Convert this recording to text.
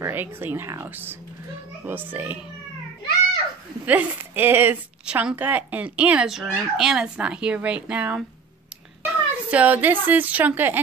For a clean house. We'll see. This is Chunka and Anna's room. Anna's not here right now. So this is Chunka and